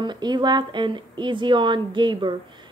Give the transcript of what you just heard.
Elath and Ezion Geber.